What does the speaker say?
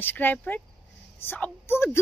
Subscriber ସବୁ।